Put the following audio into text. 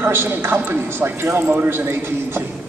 Person in companies like General Motors and AT&T.